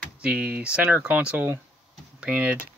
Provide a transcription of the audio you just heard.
The center console painted.